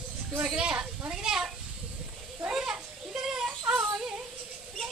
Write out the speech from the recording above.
You want to get out? Want to get out? You want to get out? You gotta get out. Oh, yeah.